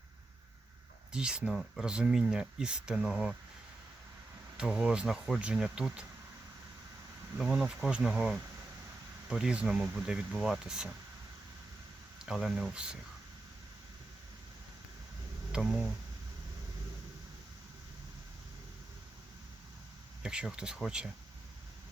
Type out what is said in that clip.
Дійсно, розуміння істинного твого знаходження тут, ну, воно в кожного по-різному буде відбуватися, але не у всіх. Тому, якщо хтось хоче.